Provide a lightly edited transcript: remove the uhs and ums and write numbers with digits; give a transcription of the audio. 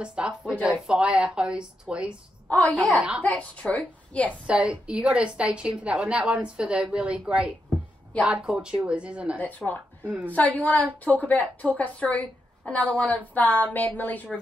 Stuff for the fire hose toys. Oh yeah, that's true. Yes. So you got to stay tuned for that one. That one's for the really great hardcore chewers, isn't it? That's right. So do you want to talk us through another one of Mad Millie's